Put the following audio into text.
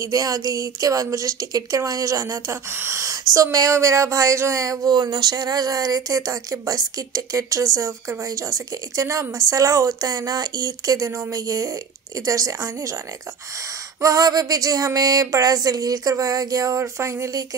ईदें आ गई। ईद के बाद मुझे टिकट करवाने जाना था। सो मैं और मेरा भाई जो है वो नौशहरा जा रहे थे ताकि बस की टिकट रिज़र्व करवाई जा सके। इतना मसला होता है ना ईद के दिनों में ये इधर से आने जाने का। वहाँ पे भी जी हमें बड़ा जलील करवाया गया और फाइनली।